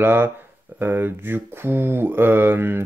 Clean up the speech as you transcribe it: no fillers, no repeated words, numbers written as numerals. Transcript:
Là, du coup,